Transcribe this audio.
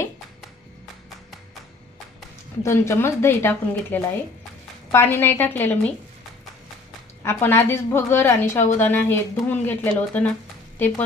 2 चम्मच दही टाकून घेतलेलं आहे. पाणी नाही टाकलेलं मी. आपण आधीच भगर आणि साबुदाणा हे धुवून घेतलेलं होतं ना, ते पण.